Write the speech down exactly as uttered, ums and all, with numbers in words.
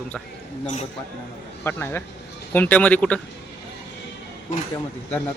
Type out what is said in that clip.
तुमचा? नंबर पाटणा. पाटणा आहे का? कुमट्यामध्ये कुठं? कुमट्यामध्ये धरणा.